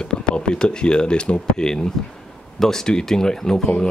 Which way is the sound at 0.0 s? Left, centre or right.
Centre.